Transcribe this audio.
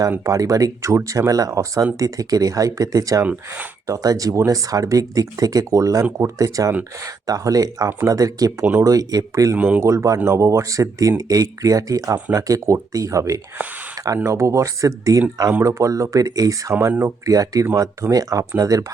পারিবারিক ঝুট ঝামেলা অশান্তি থেকে রেহাই পেতে চান তথা জীবনের সার্বিক দিক থেকে কল্যাণ করতে চান, তাহলে আপনাদেরকে 15ই এপ্রিল মঙ্গলবার নববর্ষের দিন এই ক্রিয়াটি আপনাকে করতেই হবে। আর নববর্ষের দিন আম্রপল্লবের এই সামান্য ক্রিয়াটির মাধ্যমে আপনাদের।